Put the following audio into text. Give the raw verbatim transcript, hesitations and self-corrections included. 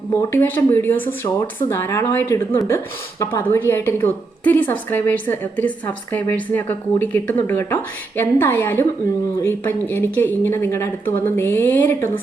Motivation videos, shorts ധാരാളമായിട്ട് ഇടുന്നുണ്ട്. അപ്പോൾ അതുവഴിയായിട്ട് എനിക്ക് ഒത്തിരി സബ്സ്ക്രൈബേഴ്സ് ഒത്തിരി സബ്സ്ക്രൈബേഴ്സിനെയൊക്കെ കൂടി കിട്ടുന്നുണ്ട് കേട്ടോ. എന്തായാലും ഇപ്പം എനിക്ക് ഇങ്ങനെ നിങ്ങളുടെ അടുത്ത് വന്ന് നേരിട്ടൊന്ന്.